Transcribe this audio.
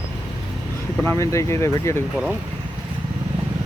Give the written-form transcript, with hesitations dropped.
இப்போ நாம் இன்றைக்கு இதை வெட்டி எடுக்க போகிறோம்.